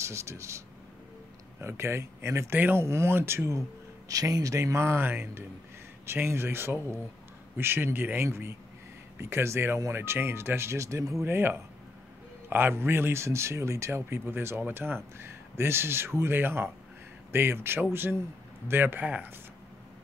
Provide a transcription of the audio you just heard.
Ancestors. Okay? And if they don't want to change their mind and change their soul, we shouldn't get angry because they don't want to change. That's just them who they are. I really sincerely tell people this all the time. This is who they are. They have chosen their path.